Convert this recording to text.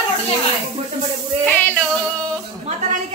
Hello. Mata Rani.